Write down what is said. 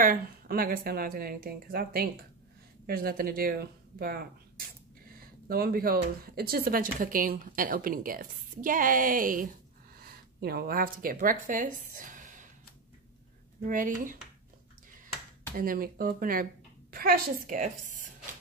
I'm not gonna say I'm not doing anything because I think there's nothing to do, but lo and behold, it's just a bunch of cooking and opening gifts. Yay! You know, we'll have to get breakfast ready. And then we open our precious gifts.